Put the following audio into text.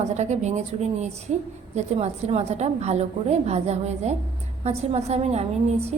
মাথাটাকে ভেঙে চুড়ে নিয়েছি যাতে মাছের মাথাটা ভালো করে ভাজা হয়ে যায়। মাছের মাথা আমি নামিয়ে নিয়েছি।